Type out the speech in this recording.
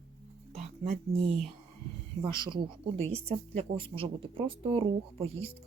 Так, на дні ваш рух кудись. Це для когось може бути просто рух, поїздка.